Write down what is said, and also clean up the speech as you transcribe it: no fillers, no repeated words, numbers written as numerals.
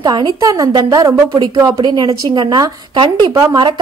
அனிதா நந்தன் தான் ரொம்ப பிடிக்கும் அப்படின்னு நினைச்சீங்கன்னா கண்டிப்பா மறக்க.